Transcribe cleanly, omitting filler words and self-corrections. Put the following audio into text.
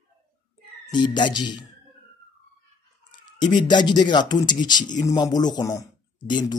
N'i daji, i b'i daji de kɛ ka tontigi ci i numan bolo kɔnɔ den 5.